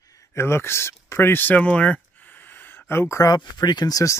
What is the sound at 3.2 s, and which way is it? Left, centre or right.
Speech, left.